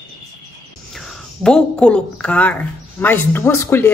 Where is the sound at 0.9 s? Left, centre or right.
Centre.